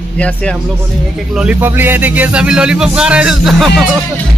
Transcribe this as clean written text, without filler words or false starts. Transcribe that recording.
यहाँ से हम लोगों ने एक एक लॉलीपॉप लिया है, देखिए सभी लॉलीपॉप खा रहे हैं दोस्तों।